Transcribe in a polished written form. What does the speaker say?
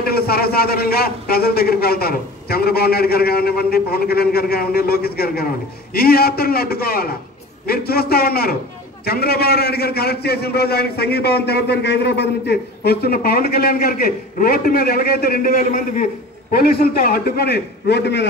సర్వసాధారణంగా ప్రజల దగ్గరికి వెళ్తారు. చంద్రబాబు నాయుడు గారు కానివ్వండి, పవన్ కళ్యాణ్ గారు కానివ్వండి, లోకేష్ గారు కానివ్వండి, ఈ యాత్రలు అడ్డుకోవాలా? మీరు చూస్తా ఉన్నారు, చంద్రబాబు నాయుడు గారికి అరెస్ట్ చేసిన రోజు ఆయనకు సంఘీభావం తెలపడానికి హైదరాబాద్ నుంచి వస్తున్న పవన్ కళ్యాణ్ గారికి రోడ్డు మీద ఎలాగైతే 2000 మంది పోలీసులతో అడ్డుకొని రోడ్డు మీద.